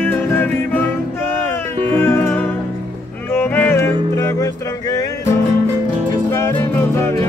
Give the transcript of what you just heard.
De mi montaña, no me den trago extranjero, estaremos.